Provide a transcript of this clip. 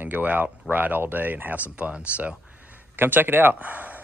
And go out, ride all day, and have some fun. So come check it out.